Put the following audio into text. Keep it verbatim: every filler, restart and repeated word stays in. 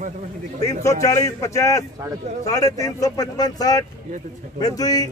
तीन सौ चालीस पचास, साढ़े तीन सौ पचपन साठ, बेदुई।